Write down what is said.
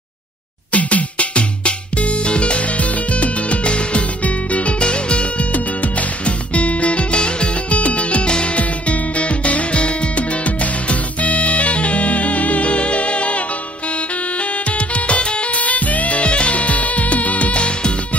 (no speech)